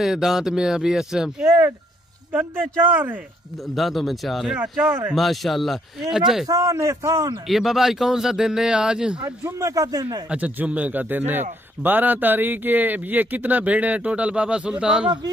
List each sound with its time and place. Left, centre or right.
0.0 s speech: centre
1.4 s speech: right
2.3 s a man's voice: right
3.7 s speech: centre
4.6 s speech: right
5.1 s speech: centre
6.0 s speech: centre
6.6 s a man's voice: right
7.4 s speech: centre
10.3 s a man's voice: right